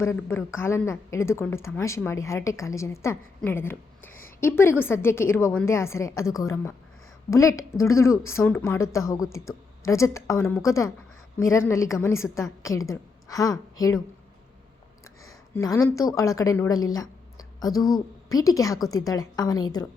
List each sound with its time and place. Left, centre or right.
0.2 s a woman's voice: centre
15.3 s a woman's voice: centre